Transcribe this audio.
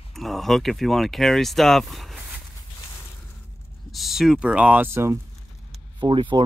A hook if you want to carry stuff. Super awesome. 44